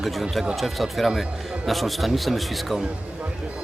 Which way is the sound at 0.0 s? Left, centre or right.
Centre.